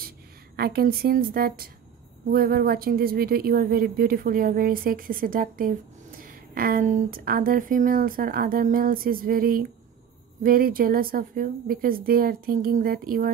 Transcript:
I can sense that whoever watching this video, you are very beautiful, you are very sexy, seductive, and other females or other males is very, very jealous of you because they are thinking that you are